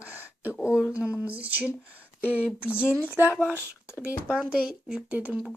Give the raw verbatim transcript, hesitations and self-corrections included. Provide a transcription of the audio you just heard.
E, oynamanız için. E, yenilikler var. Tabii ben de yükledim.